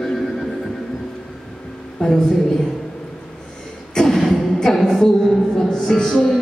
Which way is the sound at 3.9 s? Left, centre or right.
Centre.